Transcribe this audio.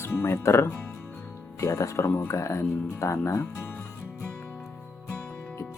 Meter di atas permukaan tanah.